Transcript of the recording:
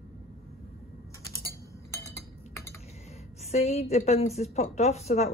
See, the buns is popped off, so that